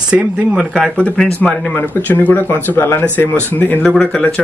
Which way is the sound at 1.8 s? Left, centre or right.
Left.